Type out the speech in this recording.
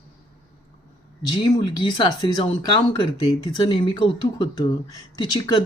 जी मुलगी सासरी जाऊन काम करते तिचं नेहमी कौतुक होतं, तिची कदर.